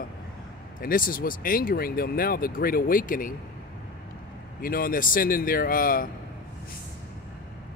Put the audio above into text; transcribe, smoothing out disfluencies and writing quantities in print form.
And this is what's angering them now, the Great Awakening. You know, and they're sending their